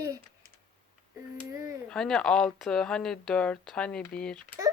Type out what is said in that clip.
Hani 6, hani 4, hani 1.